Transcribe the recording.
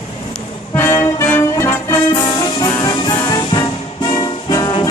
(no speech)